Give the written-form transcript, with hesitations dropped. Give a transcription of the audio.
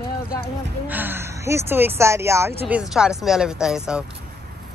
He's too excited, y'all. He's too busy trying to smell everything, so.